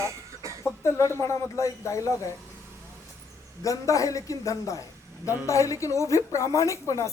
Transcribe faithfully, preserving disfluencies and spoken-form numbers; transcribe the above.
फक्त लढ म्हणामधला एक डायलॉग आहे, गंदा है लेकिन धंदा है, धंदा है लेकिन वो भी प्रामाणिकपणा.